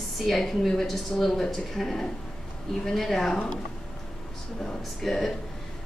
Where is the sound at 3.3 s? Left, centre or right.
Centre.